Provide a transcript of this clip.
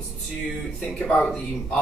To think about the